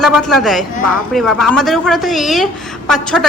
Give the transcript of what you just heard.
পাতলা দেয়। বাপরে বাবা, আমাদের ওখানে তো 5-6 টাকা।